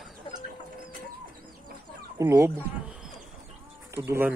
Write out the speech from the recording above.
O lobo, tudo.